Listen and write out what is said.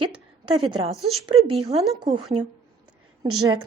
Та відразу ж прибігла на кухню. Джек.